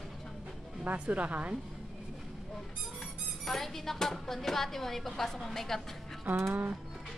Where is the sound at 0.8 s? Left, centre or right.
Right.